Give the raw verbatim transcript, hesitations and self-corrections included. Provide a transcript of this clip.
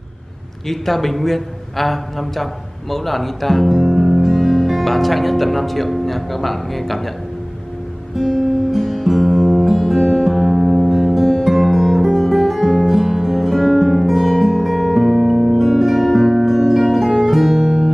Guitar Bình Nguyên A năm trăm, mẫu đàn guitar bán chạy nhất tầm năm triệu nha, các bạn nghe cảm nhận.